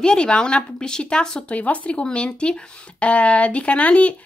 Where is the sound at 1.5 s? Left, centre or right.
Left.